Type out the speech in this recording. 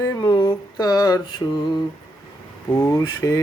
মুক্তার সুখ পুষে।